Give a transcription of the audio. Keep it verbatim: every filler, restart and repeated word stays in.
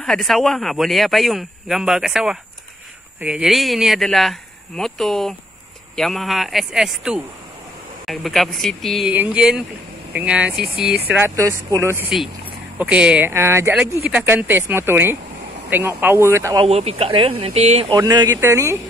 Ada sawah, ha, boleh lah payung gambar kat sawah. Okey, jadi ini adalah motor Yamaha S S dua berkapasiti enjin dengan C C seratus sepuluh C C. Okey, uh, sekejap lagi kita akan test motor ni. Tengok power tak power pick up dia. Nanti owner kita ni.